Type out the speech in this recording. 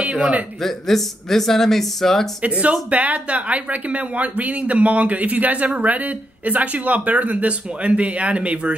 This anime sucks. It's so bad that I recommend reading the manga. If you guys ever read it, it's actually a lot better than this one and the anime version.